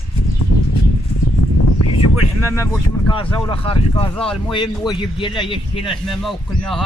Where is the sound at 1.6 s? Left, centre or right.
Left.